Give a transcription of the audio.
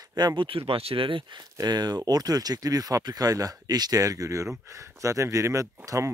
Ben bu tür bahçeleri orta ölçekli bir fabrikayla eşdeğer görüyorum. Zaten verime tam